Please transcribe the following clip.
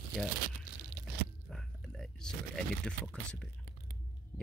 Yeah. Sorry, I need to focus a bit.